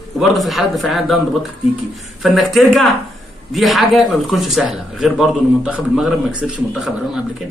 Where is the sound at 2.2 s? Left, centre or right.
Centre.